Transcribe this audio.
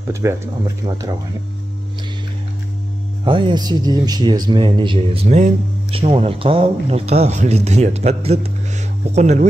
بطبيعة الأمر كما تراو هنا. هاي يا سيدي، يمشي يا زمان يجي يا زمان، شنو نلقاو؟ نلقاو اللي الدنيا تبدلت وقلنا.